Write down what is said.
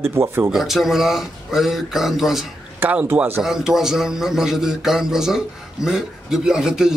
Depi w ap fè ougan? Aktyèlman la, 43 an. 43 an. 43 an, m aje de 43 an, men depi a 21.